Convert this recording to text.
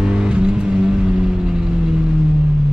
(no speech)